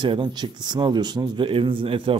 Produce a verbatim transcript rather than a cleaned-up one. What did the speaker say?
Bilgisayardan çıktısını alıyorsunuz ve evinizin etrafında